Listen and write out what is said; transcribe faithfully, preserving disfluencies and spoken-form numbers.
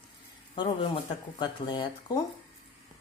Робимо таку котлетку.